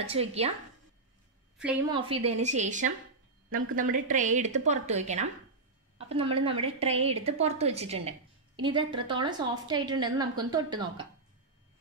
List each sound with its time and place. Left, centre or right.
0.0 s a woman's voice: right
1.9 s a woman's voice: right